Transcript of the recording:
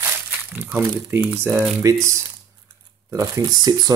It comes with these bits that I think sits